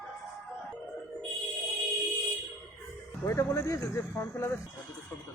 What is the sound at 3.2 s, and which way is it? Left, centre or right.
Speech, left.